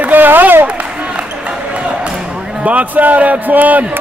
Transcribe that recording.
Go home. Box out, Antoine.